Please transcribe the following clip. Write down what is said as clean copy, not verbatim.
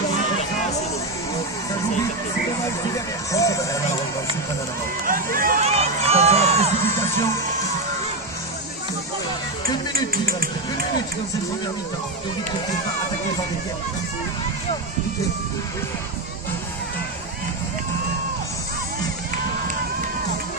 Ça joue vite, c'est dommage, c'est derrière. Malheureusement, c'est pas en avant. Attention à la précipitation. Une minute il reste, une minute dans cette première mi-temps. Eric qui n'est pas attaqué par des guerres. Piqué.